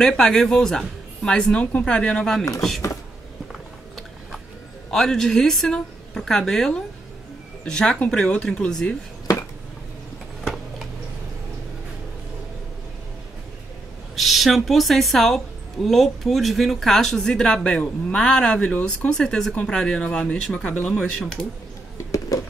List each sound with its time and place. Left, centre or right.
0.0 s speech: centre
4.9 s a woman's voice: centre
14.1 s a woman's voice: centre
20.9 s a woman's voice: centre
21.9 s a sound: left